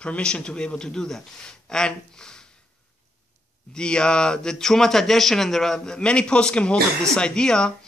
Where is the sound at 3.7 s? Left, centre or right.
Centre.